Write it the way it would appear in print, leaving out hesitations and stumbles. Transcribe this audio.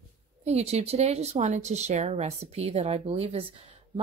Hey YouTube, today I just wanted to share a recipe that I believe is